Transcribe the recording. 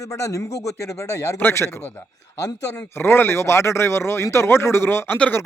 ಬೇಡ, ನಿಮಗೂ ಗೊತ್ತಿರಬೇಡ, ಯಾರಿಗೂ ಪ್ರೇಕ್ಷಕರು. ಗೊತ್ತಿರ್ಬೋದ ಅಂತ. ರೋಡಲ್ಲಿ ಒಬ್ಬ ಆಟೋ ಡ್ರೈವರು, ಇಂಥವ್ರು ಹೋಟ್ಲ್ ಹುಡುಗರು ಅಂಥವ್ರು.